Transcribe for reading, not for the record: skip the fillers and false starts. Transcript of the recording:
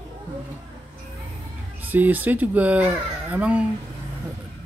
Si istri juga emang.